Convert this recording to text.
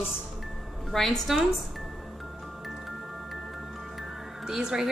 Rhinestones. These right here.